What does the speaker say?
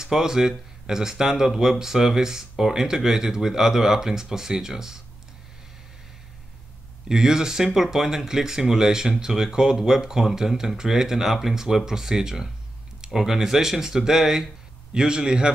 Expose it as a standard web service or integrate it with other ApplinX procedures. You use a simple point-and-click simulation to record web content and create an ApplinX web procedure. Organizations today usually have